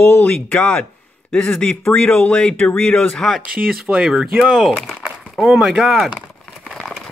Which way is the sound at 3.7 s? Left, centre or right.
Centre.